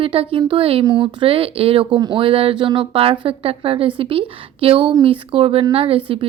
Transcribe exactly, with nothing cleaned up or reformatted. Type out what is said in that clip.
এটা কিন্তু এই মুহূর্তে এরকম ওয়েদারের জন্য পারফেক্ট একটা রেসিপি, কেউ মিস করবেন না রেসিপি।